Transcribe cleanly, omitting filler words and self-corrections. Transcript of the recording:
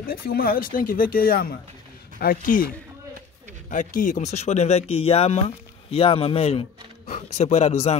Vem filmar, eles têm que ver que é Yama. Aqui, como vocês podem ver aqui, Yama, Yama mesmo. Esse é poeira do Zango.